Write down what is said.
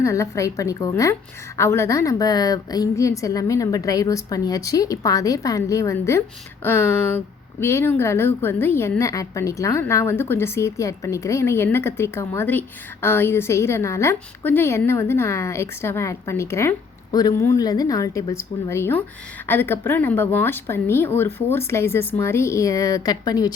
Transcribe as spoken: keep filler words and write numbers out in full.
நல்லா ஃப்ரை பண்ணிக்கோங்க. அவ்வளோதான், நம்ம இன்க்ரீடியன்ஸ் எல்லாமே நம்ம ட்ரை ரோஸ்ட் பண்ணியாச்சு. இப்போ அதே பேன்லேயே வந்து வேணுங்கிற அளவுக்கு வந்து எண்ணெய் ஆட் பண்ணிக்கலாம். நான் வந்து கொஞ்சம் சேர்த்து ஆட் பண்ணிக்கிறேன். ஏன்னா எண்ணெய் கத்திரிக்காய் மாதிரி இது செய்கிறனால கொஞ்சம் எண்ணெய் வந்து நான் எக்ஸ்ட்ராவாக ஆட் பண்ணிக்கிறேன். ஒரு மூணுலேருந்து நாலு டேபிள் ஸ்பூன் வரையும். அதுக்கப்புறம் நம்ம வாஷ் பண்ணி ஒரு ஃபோர் ஸ்லைசஸ் மாதிரி கட் பண்ணி வச்சு.